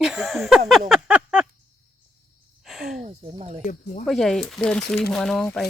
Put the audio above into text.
กินข้าวไม่ลง โอ้ยสวยมากเลยเหยียบหัว พ่อใหญ่เดินซุยหัวน้องไป